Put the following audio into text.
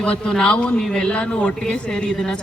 ಇವತ್ತು ನಾವು ನೀವೆಲ್ಲಾನು ಒಟ್ಟಿಗೆ ಸೇರಿ ಇದನ್ನ.